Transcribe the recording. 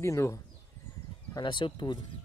De novo. Já nasceu tudo.